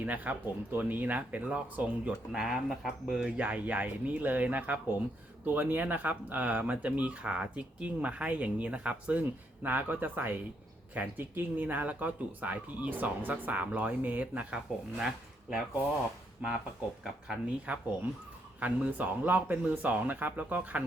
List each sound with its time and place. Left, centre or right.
0.0 s speech: right
2.4 s speech: centre
17.7 s speech: centre